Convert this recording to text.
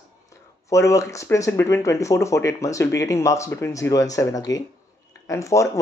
For work experience in between 24 to 48 months, you'll be getting marks between 0 and 7 again. And for